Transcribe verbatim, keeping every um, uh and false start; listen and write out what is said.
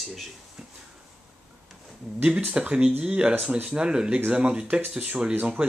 C S G. Débute cet après-midi à l'Assemblée nationale l'examen du texte sur les emplois.